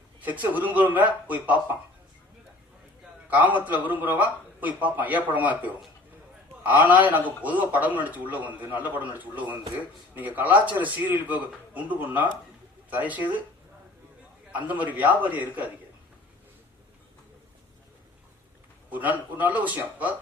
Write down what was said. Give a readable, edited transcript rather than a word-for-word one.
செக்ஸை விரும்புகிறவங்க போய் பார்ப்பான், காமத்தில் விரும்புகிறவன் போய் பார்ப்பான், ஏன் படமாக போயிடும். ஆனால் நாங்கள் பொதுவாக படம் நடிச்சு உள்ளே வந்து, நல்ல படம் நடிச்சு உள்ளே வந்து நீங்கள் கலாச்சார சீரியல் உண்டு பண்ணால் தயவுசெய்து அந்த மாதிரி வியாபாரியாக இருக்காதீங்க. ஒரு நல்ல விஷயம். இப்போ.